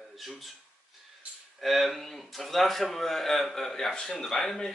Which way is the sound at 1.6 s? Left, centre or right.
Centre.